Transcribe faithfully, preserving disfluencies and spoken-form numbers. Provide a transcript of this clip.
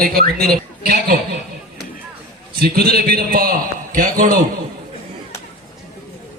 ಮುಂದಿನ ಕ್ಯಾಕೋಡು ಶ್ರೀ ಕುದುರೆ ಬೀರಪ್ಪ ಕ್ಯಾಕೋಡು.